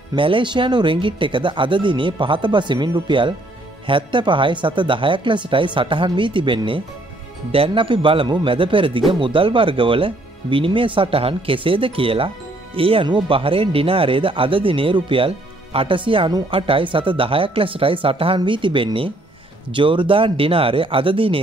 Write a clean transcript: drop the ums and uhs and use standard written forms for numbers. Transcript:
මැලේසියානු රින්ගිට් එකද අද දිනේ පහත බසිමින් රුපියල් 75.10ක් ලෙසටයි සටහන් වී තිබෙන්නේ. දැන් අපි බලමු මැද පෙරදිග මුදල් වර්ගවල විනිමය සටහන් කෙසේද කියලා. ඒ අනුව බහරේන් ඩිනාරයද අද දිනේ රුපියල් 898.10ක් ලෙසටයි සටහන් වී තිබෙන්නේ. ජෝර්දාන් ඩිනාරය අද දිනේ.